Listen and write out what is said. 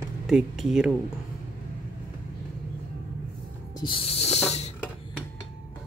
Tekiro.